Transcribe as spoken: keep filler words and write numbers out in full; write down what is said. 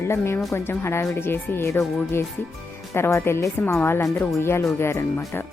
మేము కొంచెం హడావిడి చేసి ఏదో ఊగేసి తర్వాత వెళ్ళేసి మా వాళ్ళందరూ ఉయ్యాలు ఊగారనమాట.